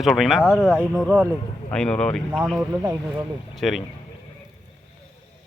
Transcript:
சொல்கிறீங்களா? ஆறு 500 ரூவா விற்கும். 500 ரூவா வரைக்கும். 400லேருந்து 500 ரூவா விற்கும். சரிங்க.